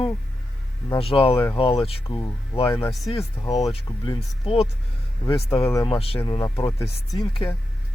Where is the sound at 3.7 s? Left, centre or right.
Left.